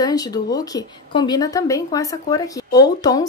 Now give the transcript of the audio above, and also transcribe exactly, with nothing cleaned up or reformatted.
Do look combina também com essa cor aqui, ou tons.